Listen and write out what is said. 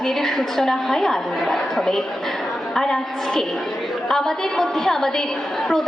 এর সূচনা হয় আলোর মাধ্যমে। আর আজকে আমাদের মধ্যে আমাদের।